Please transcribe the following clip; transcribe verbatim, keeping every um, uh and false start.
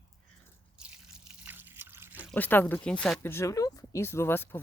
Ось так до кінця підживлю і до вас повернусь.